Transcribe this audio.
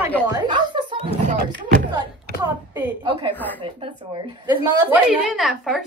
My gosh. How's the song start? It's like pop it. Okay, pop it. That's the word. There's my left. What are you doing that first?